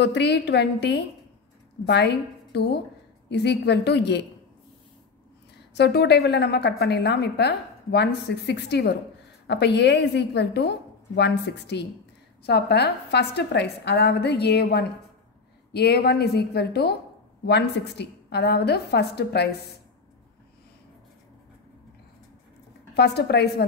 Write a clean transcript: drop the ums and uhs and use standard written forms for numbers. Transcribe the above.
So 320 by 2 is equal to A. So 2 டேபிளில் நம்ம cut பண்ணிடலாம். இப்போ 160 வரும். அப்போ A is equal to 160. So அப்போ ஃபஸ்ட்டு ப்ரைஸ், அதாவது A1 is equal to 160, அதாவது ஃபஸ்ட்டு ப்ரைஸ்.